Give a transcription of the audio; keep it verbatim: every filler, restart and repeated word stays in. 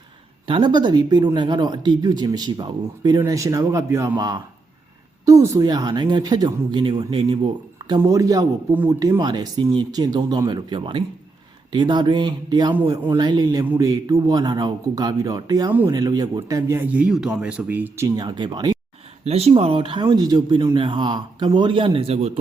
ဒါနဲ့ပတ်သက်ပြီးပေတိုနန်ကတော့အတည်ပြုခြင်းမရှိပါဘူး။ပေတိုနန်ရှင်နာဝတ်ကပြောရာမှာသူ့အစိုးရဟာနိုင်ငံဖြတ်ကျော်မှုခင်းတွေကိုနှိမ်နင်းဖို့ကမ္ဘောဒီးယားကိုပိုမိုတင်းမာတဲ့စည်းမျဉ်းကျင့်သုံးသွားမယ်လို့ပြောပါတယ်။ဒေသတွင်းတရားမဝင်အွန်လိုင်းလိမ်လည်မှုတွေတိုးပွားလာတာကိုကိုးကားပြီးတော့တရားမဝင်တဲ့လုပ်ရပ်ကိုတန်ပြန်အရေးယူသွားမယ်ဆိုပြီးကြေညာခဲ့ပါတယ်။လက်ရှိမှာတော့ထိုင်းဝန်ကြီးချုပ်ပေတုံတန်ဟာကမ္ဘောဒီးယားနယ်စပ်ကို